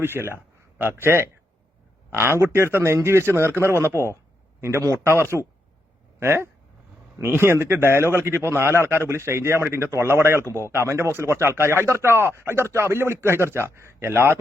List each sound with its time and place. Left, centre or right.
0.0 s a man's voice: right